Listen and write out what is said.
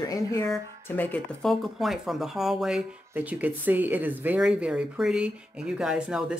In here to make it the focal point from the hallway that you could see. It is very, very pretty, and you guys know this.